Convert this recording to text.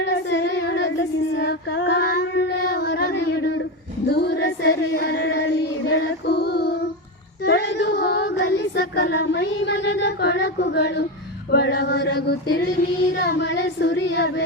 ಸೆರೆಯೊಳಗಿಸಿಯ ಕಾರುಳ್ಳೆ ಹೊರಗಿಡು, ದೂರ ಸರಿ ಹರಡಲಿ ಬೆಳಕು, ತೊಳೆದು ಹೋಗಲಿ ಸಕಲ ಮೈಮನದ ಕೊಳಕುಗಳು, ಒಳ ಹೊರಗು ತಿಳಿ ನೀರ ಮಳೆ ಸುರಿಯಬೇಕು.